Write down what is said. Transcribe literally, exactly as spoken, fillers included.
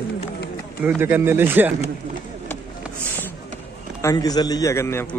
जो करने ले गया अंकी से लिया करने।